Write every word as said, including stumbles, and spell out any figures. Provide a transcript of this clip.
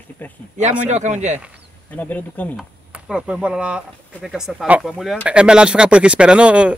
Aqui pertinho. E a mandioca onde é? É na beira do caminho. Pronto, pois bora lá, eu tenho que acertar ali com a mulher. É melhor ficar por aqui esperando.